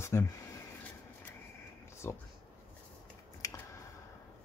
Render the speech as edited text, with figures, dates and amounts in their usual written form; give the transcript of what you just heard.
Nehmen. So.